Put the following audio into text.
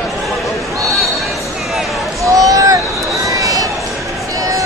4, 3, 2.